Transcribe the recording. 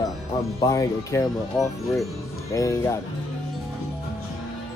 I'm buying a camera off rip. They ain't got it.